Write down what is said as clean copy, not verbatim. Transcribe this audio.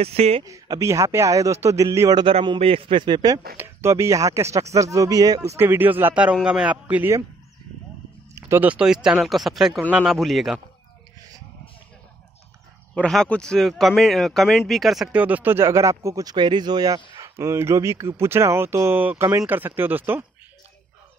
से अभी यहाँ पे आए दोस्तों दिल्ली वडोदरा मुंबई एक्सप्रेस वे पे। तो अभी यहाँ के स्ट्रक्चर जो भी है उसके वीडियोस लाता रहूँगा मैं आपके लिए। तो दोस्तों इस चैनल को सब्सक्राइब करना ना भूलिएगा। और हाँ, कुछ कमेंट भी कर सकते हो दोस्तों, अगर आपको कुछ क्वेरीज हो या जो भी पूछना हो तो कमेंट कर सकते हो दोस्तों।